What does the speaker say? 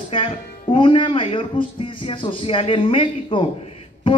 Buscar una mayor justicia social en México.